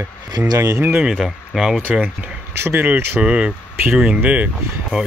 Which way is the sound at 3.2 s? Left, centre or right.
Centre.